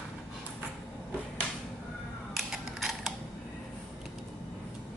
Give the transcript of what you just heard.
(no speech)